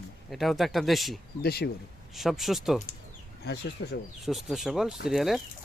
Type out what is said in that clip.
এটাও তো একটা দেশি। দেশি গরু। সব সুস্থ? হ্যাঁ, সুস্থ সবল। সুস্থ সবল সিরিয়ালের।